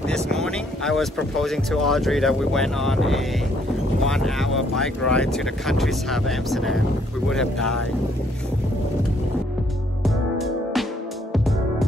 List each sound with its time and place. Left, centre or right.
0.1 s vehicle: centre
1.3 s speech: centre
10.0 s music: centre